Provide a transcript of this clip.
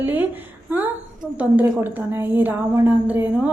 ತೊಂದರೆ ಕೊಡ್ತಾನೆ. ಈ ರಾವಣ ಅಂದ್ರೇನು?